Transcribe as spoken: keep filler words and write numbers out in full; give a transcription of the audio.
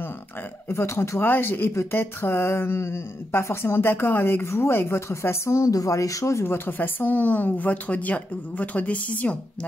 Votre entourage est peut-être euh, pas forcément d'accord avec vous, avec votre façon de voir les choses ou votre façon ou votre, votre décision.